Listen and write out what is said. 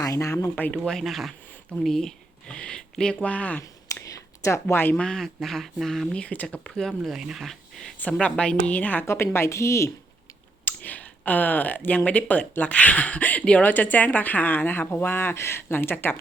ายน้ำลงไปด้วยนะคะ ตรงนี้ เรียกว่า จะไวมากนะคะ น้ำนี่คือจะกระเพื่อมเลยนะคะสำหรับใบนี้นะคะ ก็เป็นใบที่ ยังไม่ได้เปิดราคา เดี๋ยวเราจะแจ้งราคานะคะ เพราะว่าหลังจากกลับ